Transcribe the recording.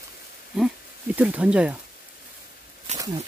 예? 밑으로 던져요.